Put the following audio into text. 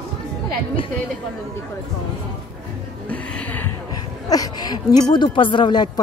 E lei non mi crede quando gli dico le cose. Не буду поздравлять.